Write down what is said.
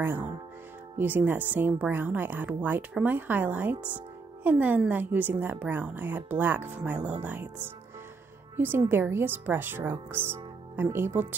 Brown. Using that same brown, I add white for my highlights, and then using that brown, I add black for my lowlights. Using various brushstrokes, I'm able